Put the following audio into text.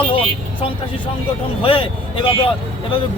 হন, সন্ত্রাসী সংগঠন হয়ে এভাবে এভাবে।